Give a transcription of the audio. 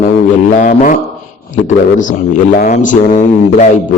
உணவு எல்லாமா இருக்கிறவர் சுவாமி. எல்லாம் சிவனும் நின்றாய்.